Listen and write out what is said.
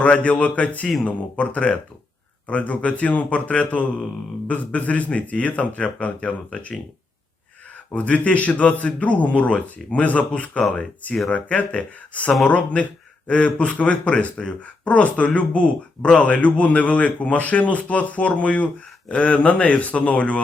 Радіолокаційному портрету. Радіолокаційному портрету без різниці, є там тряпка натягнута чи ні. В 2022 році ми запускали ці ракети з саморобних пускових пристроїв. Просто брали любу невелику машину з платформою, на неї встановлювали.